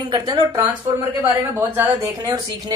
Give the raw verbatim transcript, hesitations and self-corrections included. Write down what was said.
करते हैं तो ट्रांसफार्मर के बारे में बहुत ज्यादा देखने और सीखने।